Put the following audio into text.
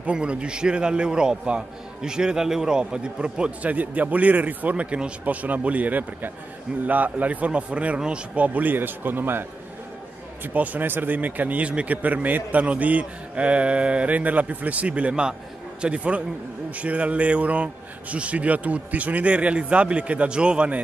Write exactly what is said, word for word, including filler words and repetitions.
Propongono di uscire dall'Europa, di uscire dall'Europa, di, propo- cioè di, di abolire riforme che non si possono abolire, perché la, la riforma Fornero non si può abolire, secondo me. Ci possono essere dei meccanismi che permettano di eh, renderla più flessibile, ma cioè di for- uscire dall'euro, sussidio a tutti, sono idee irrealizzabili che da giovane.